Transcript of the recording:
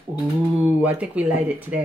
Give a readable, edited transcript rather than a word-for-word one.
Ooh, I think we light it today.